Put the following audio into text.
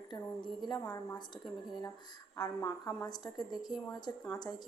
একটা নুন দিয়ে দিলাম আর মাছটাকে মেখে নিলাম। আর মাখা মাছটাকে দেখেই মনে হচ্ছে কাঁচাই।